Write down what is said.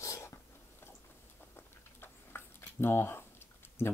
あ。でも。